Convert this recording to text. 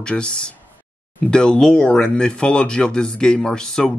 The lore and mythology of this game are so